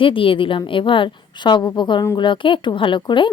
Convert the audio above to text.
দিয়ে দিলাম। এবার সব উপকরণগুলোকে একটু ভালো করে।